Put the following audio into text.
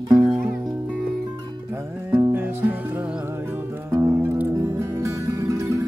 Kaj pesko trajo dav.